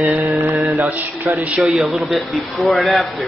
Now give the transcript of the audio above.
And I'll try to show you a little bit before and after.